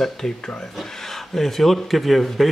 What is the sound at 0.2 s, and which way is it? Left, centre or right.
Speech, centre.